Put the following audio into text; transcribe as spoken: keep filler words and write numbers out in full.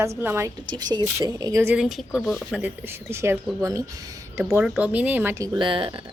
গাছগুলো আমার একটু চিপসে গেছে, এগুলো যেদিন ঠিক করবো আপনাদের সাথে শেয়ার করবো আমি। একটা বড় টব এনে মাটিগুলা।